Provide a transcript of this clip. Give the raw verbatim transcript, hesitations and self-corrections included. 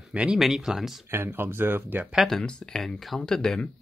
many, many plants and observed their patterns and counted them.